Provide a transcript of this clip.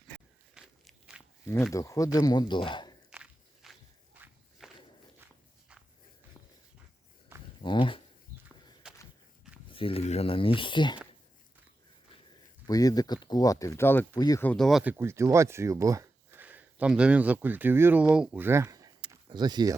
Ми доходимо до. О, Цілік вже на місці. Поїде каткувати. Віталик поїхав давати культивацію, бо там, де він закультивірував, вже засіяв.